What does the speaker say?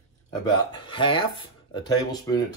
About half a tablespoon of